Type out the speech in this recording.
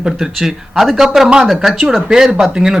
ஏற்படுத்திருச்சு. அதுக்கப்புறமா அந்த கட்சியோட பேர் பார்த்தீங்கன்னு.